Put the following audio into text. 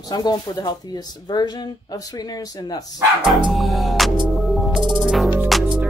So I'm going for the healthiest version of sweeteners, and that's. Alright, so we're just gonna stir.